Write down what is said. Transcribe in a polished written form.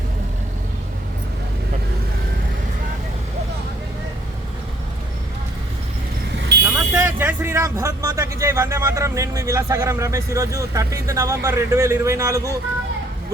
నమస్తే, జై శ్రీరామ్, భరత్ మాతాకి జై, వందే మాతరం. నేను మీ విలాసాగరం రమేష్. ఈరోజు 13th November 2024.